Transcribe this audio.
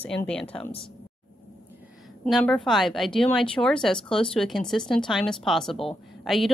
and bantams. Number 5, I do my chores as close to a consistent time as possible. I